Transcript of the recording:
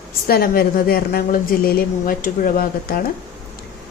സ്ഥലം വരുന്നത് എറണാകുളം ജില്ലയിലെ മൂവാറ്റുപുഴ ഭാഗത്താണ്.